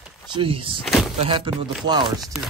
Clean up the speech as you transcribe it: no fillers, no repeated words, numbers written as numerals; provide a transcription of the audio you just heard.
Jeez, that happened with the flowers too.